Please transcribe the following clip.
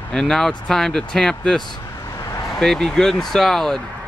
And now it's time to tamp this baby good and solid.